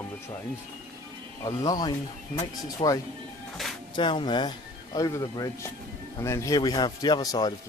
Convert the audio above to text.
The trains. A line makes its way down there over the bridge, and then here we have the other side of the